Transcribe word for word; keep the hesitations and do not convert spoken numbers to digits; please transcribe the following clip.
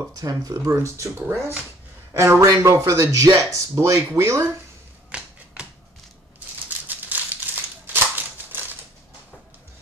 ten for the Bruins, Tuukka Rask. And a rainbow for the Jets, Blake Wheeler.